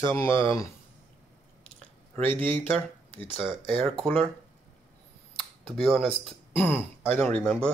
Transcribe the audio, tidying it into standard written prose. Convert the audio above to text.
Some radiator, it's an air cooler. To be honest, I don't remember.